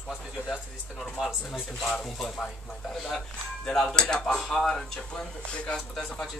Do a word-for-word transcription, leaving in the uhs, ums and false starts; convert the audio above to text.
Pe ziua de astăzi este normal să mi se pară un pic mai, mai tare, dar de la al doilea pahar începând, cred că ați putea să faceți.